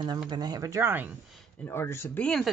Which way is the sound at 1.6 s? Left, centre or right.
Left.